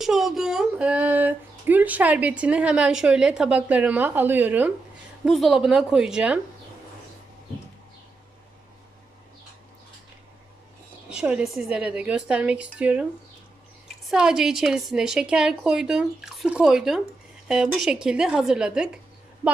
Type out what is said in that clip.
Olduğum gül şerbetini hemen şöyle tabaklarıma alıyorum. Buzdolabına koyacağım. Şöyle sizlere de göstermek istiyorum. Sadece içerisine şeker koydum, su koydum. Bu şekilde hazırladık.